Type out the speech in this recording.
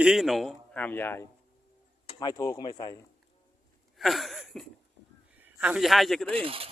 หนูห้ามยาย ไม้โทก็ไม่ใส่ ห้ามยายจะก็ได้